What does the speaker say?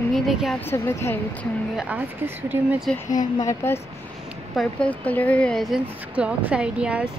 उम्मीद है कि आप सब लोग खैरियत से होंगे। आज के इस वीडियो में जो है हमारे पास purple colour resins clocks ideas.